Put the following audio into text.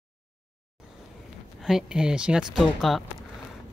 はい、4月10日。